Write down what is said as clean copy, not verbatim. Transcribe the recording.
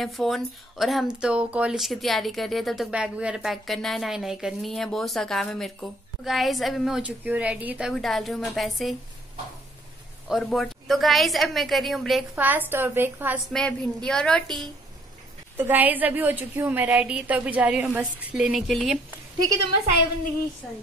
Phone और हम तो कॉलेज की तैयारी कर रहे हैं, तब तक बैग वगैरह पैक करना है, नहाई नहाई करनी है, बहुत सा काम है मेरे को। गाइज अभी मैं हो चुकी हूँ रेडी, तो अभी डाल रही हूँ मैं पैसे और बोट। तो गाइज अब मैं कर रही हूँ ब्रेकफास्ट और ब्रेकफास्ट में भिंडी और रोटी। तो गाइज अभी हो चुकी हूँ मैं रेडी, तो अभी जा रही हूँ बस लेने के लिए। ठीक है, तो मैं साई बंदगी।